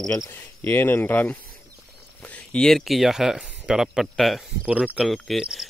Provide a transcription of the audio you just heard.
ஏனென்றால் இயற்கையாக பெறப்பட்ட பொருட்களுக்கு